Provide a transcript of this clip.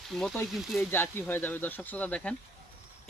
মতোই কিন্তু এই জারটি হয়ে যাবে। দর্শক শ্রোতা দেখেন।